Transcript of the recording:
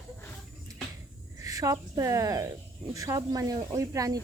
সব মানে ওই প্রাণী।